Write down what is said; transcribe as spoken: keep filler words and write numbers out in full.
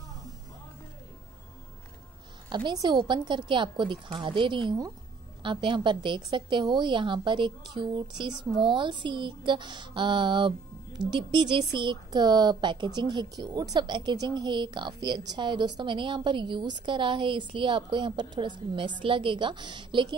अब मैं इसे ओपन करके आपको दिखा दे रही हूँ। आप यहाँ पर देख सकते हो, यहाँ पर एक क्यूट सी स्मॉल सी एक डिब्बी जैसी एक पैकेजिंग है, क्यूट सा पैकेजिंग है, ये काफ़ी अच्छा है दोस्तों। मैंने यहाँ पर यूज़ करा है इसलिए आपको यहाँ पर थोड़ा सा मेस लगेगा, लेकिन।